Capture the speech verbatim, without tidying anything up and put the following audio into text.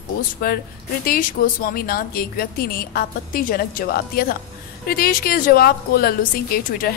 Post पर रितेश गोस्वामी नाम के एक व्यक्ति ने आपत्तिजनक जवाब दिया था। रितेश के इस जवाब को लल्लू सिंह के ट्विटर।